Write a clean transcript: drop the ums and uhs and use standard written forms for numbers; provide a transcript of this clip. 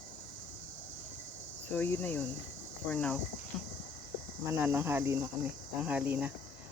So, yun na yun. For now. Manananghali na kami. Tanghali na.